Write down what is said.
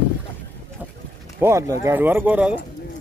పో అట్లా గాడి వరకు పోరాదు.